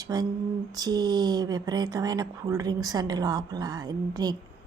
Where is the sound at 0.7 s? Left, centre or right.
Centre.